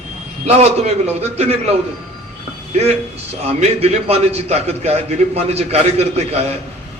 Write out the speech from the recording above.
लावा, तुम्ही बी लावू दे, त्यांनी बी लावू दे. हे आम्ही दिलीप मानेची ताकद काय, दिलीप मानेचे कार्यकर्ते काय?